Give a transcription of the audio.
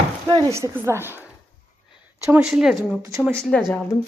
Böyle işte kızlar. Çamaşır ilacım yoktu. Çamaşır ilacı aldım.